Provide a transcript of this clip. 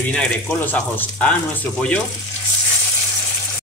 Vinagre con los ajos a nuestro pollo.